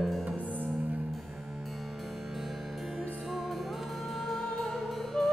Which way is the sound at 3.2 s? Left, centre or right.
Centre.